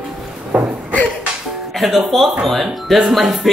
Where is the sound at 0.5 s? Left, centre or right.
Right.